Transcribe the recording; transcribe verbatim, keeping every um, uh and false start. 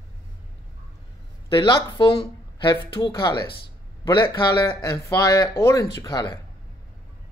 The Larkphone have two colors, black color and fire orange color.